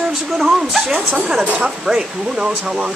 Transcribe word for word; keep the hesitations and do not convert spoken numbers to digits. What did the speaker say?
A good home. She had some kind of tough break. Who knows how long.